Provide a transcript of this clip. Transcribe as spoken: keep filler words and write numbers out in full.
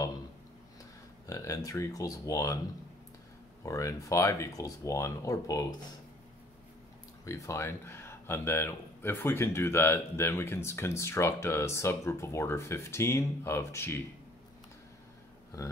Um, that n three equals one, or n five equals one, or both. We find. And then if we can do that, then we can construct a subgroup of order fifteen of G.